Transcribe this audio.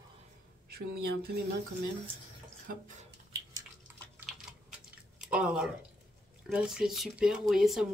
Je vais mouiller un peu mes mains quand même. Hop. Oh, voilà. Là, c'est super. Vous voyez, ça.